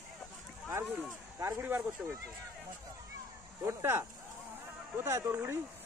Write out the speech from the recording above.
কার ঘুড়ি? কার ঘুড়ি বার করতে বলছে? তোরটা কোথায়? তোর ঘুড়ি?